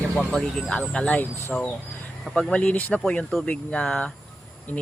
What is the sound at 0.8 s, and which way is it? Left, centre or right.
Speech, centre.